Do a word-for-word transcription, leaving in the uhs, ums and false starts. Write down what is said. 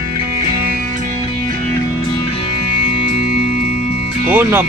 Kunnon.